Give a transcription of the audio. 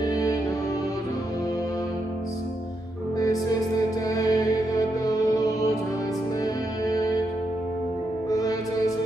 In our hearts. This is the day that the Lord has made. Let us